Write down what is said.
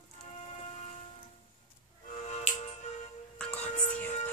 I can't see her.